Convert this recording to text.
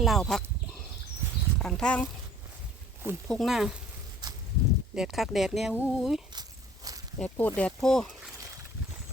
ลาวผัก ข้างทาง อุ่นทุ่งหน้า แดดคักแดดเนี่ยอุ้ย แดดโพดแดดโพ